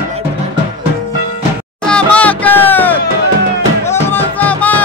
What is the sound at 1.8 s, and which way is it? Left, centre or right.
Music, centre.